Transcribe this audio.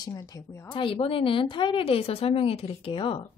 하시면 되고요. 자, 이번에는 타일에 대해서 설명해 드릴게요.